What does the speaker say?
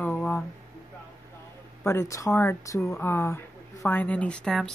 So, but it's hard to find any stamp